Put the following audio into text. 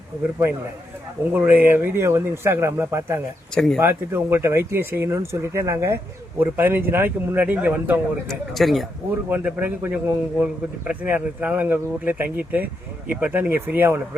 விருப்பம் இல்லை. உங்களுடைய வீடியோ வந்து இன்ஸ்டாகிராமில் பார்த்தாங்க. சரிங்க. பார்த்துட்டு உங்கள்கிட்ட வைத்தியம் செய்யணும்னு சொல்லிட்டு நாங்கள் ஒரு 15 நாளைக்கு முன்னாடி இங்கே வந்தோம் ஊருக்கு. சரிங்க. ஊருக்கு வந்த பிறகு கொஞ்சம் உங்களுக்கு கொஞ்சம் பிரச்சனையாக இருந்ததுனால நாங்கள் ஊர்லேயே தங்கிட்டு இப்போ தான் நீங்கள் ஃப்ரீயாக.